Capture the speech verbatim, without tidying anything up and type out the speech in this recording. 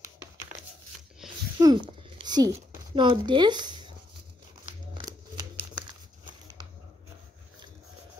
Hmm. See, now this.